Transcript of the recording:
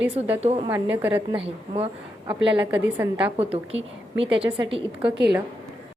तरीसुद्धा तो मान्य करत नाही. मग आपल्याला कधी संताप होतो की मी त्याच्यासाठी इतकं केलं.